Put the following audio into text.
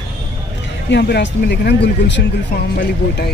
यहाँ पर रास्ते में देखना गुलगुलशन गुलफाम वाली बोट आई।